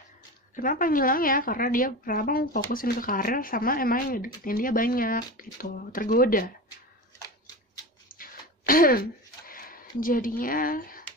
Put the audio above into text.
Kenapa ngilang ya? Karena dia pertama mau fokusin ke karir, sama emang yang deketin dia banyak gitu, tergoda. Jadinya.